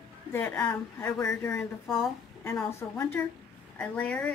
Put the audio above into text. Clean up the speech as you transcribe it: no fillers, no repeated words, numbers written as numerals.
that I wear during the fall and also winter. I layer it.